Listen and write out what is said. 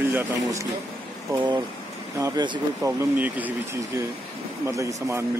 मिल जाता है मोस्टली। और यहाँ पे ऐसी कोई प्रॉब्लम नहीं है किसी भी चीज़ के, मतलब कि सामान मिल।